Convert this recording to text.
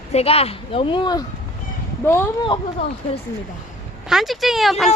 제가 너무 너무 없어서 그랬습니다. 반칙쟁이에요, 반칙.